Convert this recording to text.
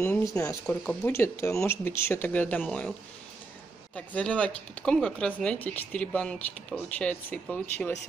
Ну, не знаю, сколько будет. Может быть, еще тогда домою. Так, залила кипятком, как раз, знаете, 4 баночки получается и получилось.